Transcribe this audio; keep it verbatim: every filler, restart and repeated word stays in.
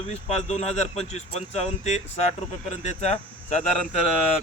वीस पाच दोन हजार पंचवीस पंचावन्न ते साठ रुपयेपर्यंत याचा साधारणतः.